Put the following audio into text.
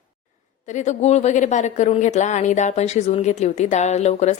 तर इथं गूळ वगैरे बारीक करून घेतला आणि डाळ पण शिजवून घेतली होती. डाळ लवकरच.